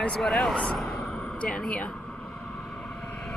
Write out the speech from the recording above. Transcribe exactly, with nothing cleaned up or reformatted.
Knows what else down here.